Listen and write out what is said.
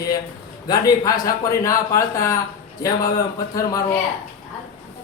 ગાડી ફાસ્ટ હાંકવાની ના પાડતા જેમ આવે એમ પથ્થર મારો.